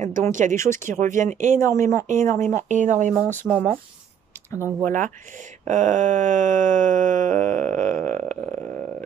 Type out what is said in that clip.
Donc il y a des choses qui reviennent énormément, énormément, énormément en ce moment. Donc voilà.